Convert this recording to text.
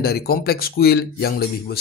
Dari kompleks kuil yang lebih besar.